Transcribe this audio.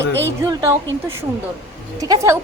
এই দুলটাও কিন্তু সুন্দর, ঠিক আছে।